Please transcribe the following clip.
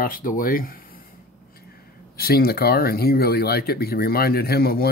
Across the way, seen the car, and he really liked it because it reminded him of one